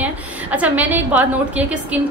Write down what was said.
अच्छा, मैंने एक बात नोट किया कि स्किन।